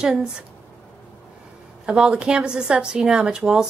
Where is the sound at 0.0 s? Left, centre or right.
Centre.